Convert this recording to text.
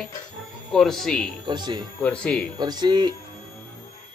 Kursi. Kursi. Kursi. Kursi.